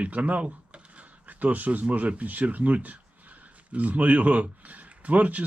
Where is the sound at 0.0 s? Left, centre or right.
Right.